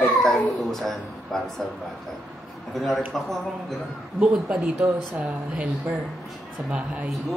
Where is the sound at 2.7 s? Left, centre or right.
Centre.